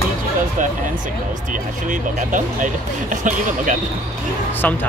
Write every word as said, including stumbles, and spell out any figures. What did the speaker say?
Michi does the hand signals. Do you actually look at them? I, I don't even look at them. Sometimes.